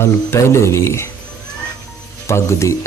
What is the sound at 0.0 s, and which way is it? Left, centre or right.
Speech, left.